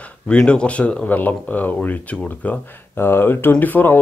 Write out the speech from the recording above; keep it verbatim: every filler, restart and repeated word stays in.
വീണ്ടും കുറച്ച് വെള്ളം ഒഴിച്ചു കൊടുക്കുക. ഒരു ട്വൻറ്റി ഫോർ.